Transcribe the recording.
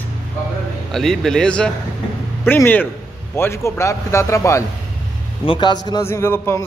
Ali, beleza? Primeiro, pode cobrar porque dá trabalho. No caso que nós envelopamos.